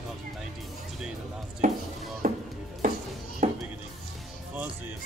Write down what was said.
2019. Today is the last day and tomorrow will be the new beginning, first day of.